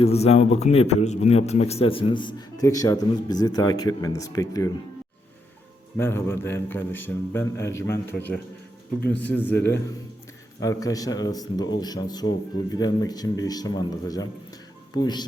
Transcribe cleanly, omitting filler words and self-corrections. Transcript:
Yıldızname bakımı yapıyoruz. Bunu yaptırmak isterseniz tek şartımız bizi takip etmeniz. Bekliyorum. Merhaba değerli kardeşlerim. Ben Ercüment Hoca. Bugün sizlere arkadaşlar arasında oluşan soğukluğu gidermek için bir işlem anlatacağım. Bu işlem